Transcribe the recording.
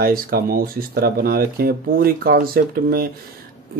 इसका माउस इस तरह बना रखे हैं। पूरी कॉन्सेप्ट में।